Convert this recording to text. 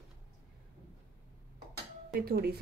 थोड़ी।